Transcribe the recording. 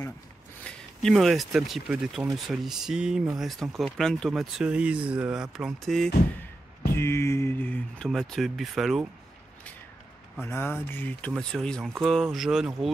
Voilà. Il me reste un petit peu des tournesols ici, il me reste encore plein de tomates cerises à planter, du tomate buffalo, voilà, du tomate cerise encore, jaune, rouge.